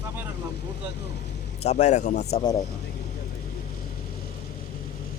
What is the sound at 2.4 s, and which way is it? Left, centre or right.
Speech, centre.